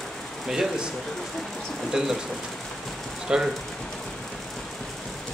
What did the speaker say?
Measure this, sir. And tell them, sir. Started.